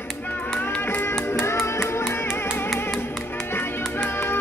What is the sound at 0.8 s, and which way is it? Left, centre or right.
Music, left.